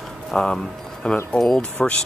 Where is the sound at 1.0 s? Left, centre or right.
Centre.